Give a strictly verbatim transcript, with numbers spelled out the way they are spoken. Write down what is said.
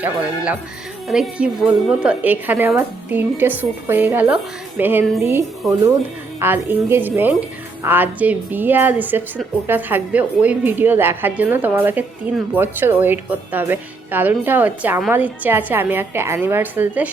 করে দিলাম। মানে কি বলবো, তো এখানে আমার তিনটে শ্যুট হয়ে গেল, মেহেন্দি, হলুদ আর এঙ্গেজমেন্ট। আর যে বিয়ে আর রিসেপশন ওটা থাকবে, ওই ভিডিও দেখার জন্য তোমাদেরকে তিন বছর ওয়েট করতে হবে। কারণটা হচ্ছে আমার ইচ্ছে আছে আমি একটা অ্যানিভার্সারিতে।